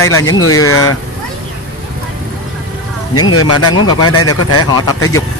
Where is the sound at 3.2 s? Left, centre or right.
Left.